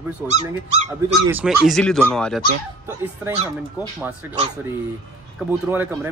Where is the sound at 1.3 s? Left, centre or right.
Centre.